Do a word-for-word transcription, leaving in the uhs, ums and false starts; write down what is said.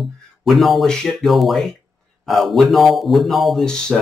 Wouldn't all this shit go away? Uh, wouldn't all, wouldn't all this uh,